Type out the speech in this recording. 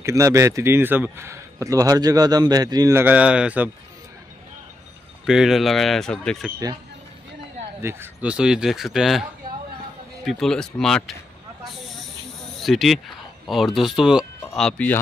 कितना बेहतरीन सब, मतलब हर जगह एकदम बेहतरीन लगाया है, सब पेड़ लगाया है, सब देख सकते हैं। देख दोस्तों ये देख सकते हैं people smart city. और दोस्तों आप यहाँ।